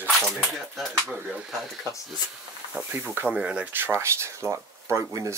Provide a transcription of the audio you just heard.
Come here. Yeah, that as well, the old powder custards. Like, people come here and they've trashed, like, broke windows.